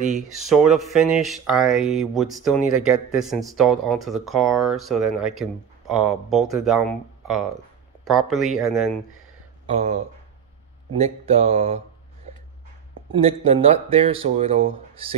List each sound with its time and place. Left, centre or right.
0.6 s speech: centre
9.7 s speech: right
13.1 s speech: centre